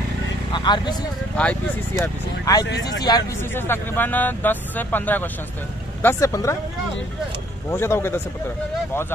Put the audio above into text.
RPC, IPC, CrPC. IPC, CrPC से तकरीबन 10 से 15 क्वेश्चन थे। 10 से 15? बहुत ज़्यादा हो गया, 10 से 15। बहुत।